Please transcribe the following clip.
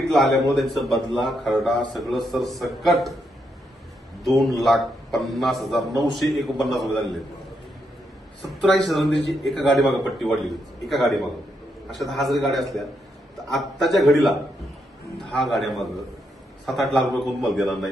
आल्यामुळे त्यांचं बदला खरडा सगळं सरसकट 2,50,949 रुपये झालेले आहेत. 70-80 हजार त्यांची एका गाडीमागं पट्टी वाढली, एका गाडीमागं. अशा 10 जरी गाड्या असल्या तर आत्ताच्या घडीला 10 गाड्यामागं 7-8 लाख रुपये कोण तुम्हाला देणार नाही.